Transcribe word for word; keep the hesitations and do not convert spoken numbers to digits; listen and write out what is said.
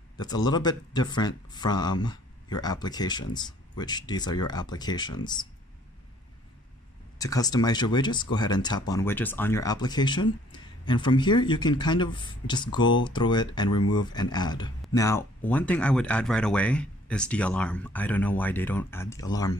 That's a little bit different from your applications, which these are your applications. To customize your widgets, go ahead and tap on widgets on your application. And from here, you can kind of just go through it and remove and add. Now, one thing I would add right away is the alarm. I don't know why they don't add the alarm.